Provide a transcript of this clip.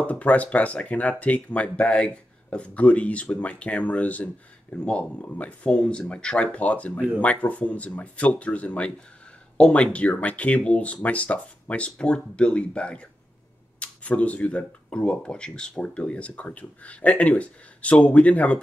The press pass, I cannot take my bag of goodies with my cameras and well, my phones and my tripods and my microphones and my filters and all my gear, my cables, my stuff, my Sportbilly bag. For those of you that grew up watching Sport Billy as a cartoon. Anyways, so we didn't have a